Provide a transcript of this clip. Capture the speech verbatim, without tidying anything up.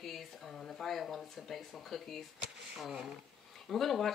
Um, Nevaeh wanted to bake some cookies. Um, we're gonna watch.